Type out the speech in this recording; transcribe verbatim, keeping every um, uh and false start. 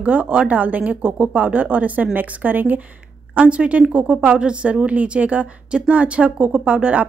और डाल देंगे कोको पाउडर और इसे मिक्स करेंगे। Unsweetened cocoa powder ज़रूर लीजिएगा। जितना अच्छा कोको पाउडर आप।